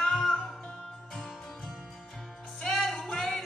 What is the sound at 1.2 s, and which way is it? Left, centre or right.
Music, centre.